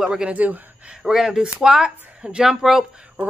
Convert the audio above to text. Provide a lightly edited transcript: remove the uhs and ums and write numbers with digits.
What we're gonna do. We're gonna do squats, jump rope.